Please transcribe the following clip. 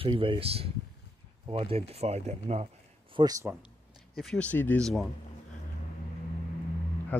Three ways of identify them. Now, first one, if you see this one has